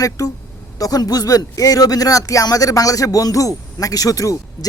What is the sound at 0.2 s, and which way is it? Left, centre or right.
Speech, left.